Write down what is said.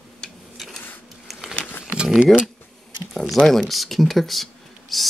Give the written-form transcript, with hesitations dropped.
There you go. A Xilinx Kintex